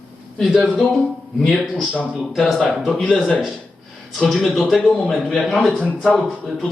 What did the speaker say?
Idę w dół, nie puszczam tu. Teraz tak, do ile zejść? Schodzimy do tego momentu, jak mamy ten cały tutaj.